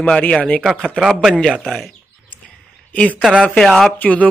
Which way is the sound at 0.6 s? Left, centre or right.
Centre.